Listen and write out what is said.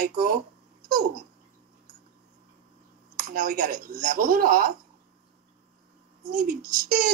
I go boom. Now we got to level it off. Maybe just